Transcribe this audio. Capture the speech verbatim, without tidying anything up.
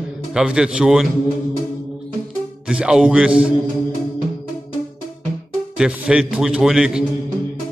Gravitation, des Auges, der Feldpositronik.